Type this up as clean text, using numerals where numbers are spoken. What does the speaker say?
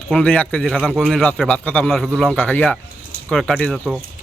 কোনোদিন 1 কেজি খেতাম, কোনোদিন রাত্রে ভাত খেতাম না, শুধু লঙ্কা খাইয়া করে কাটিয়ে যেত।